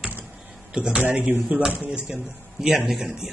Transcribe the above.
तो घबराने की बिल्कुल बात नहीं है इसके अंदर, ये हमने कर दिया।